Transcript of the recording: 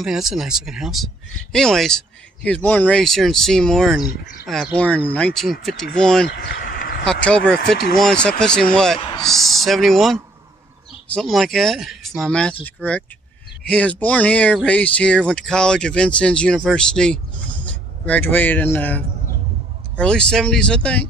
Man, that's a nice looking house. Anyways, he was born and raised here in Seymour, and born in 1951, October of 51, so that puts him, what, 71? Something like that, if my math is correct. He was born here, raised here, went to college at Vincennes University, graduated in the early 70s, I think.